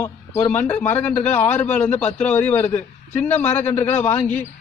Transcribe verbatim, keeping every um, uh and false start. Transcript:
ஒரு மன்ற மரக்கன்றுகள் ஆறு ரூபாயில இருந்து பத்து ரூபா வரையும் வருது. சின்ன மரக்கன்றுகளை வாங்கி.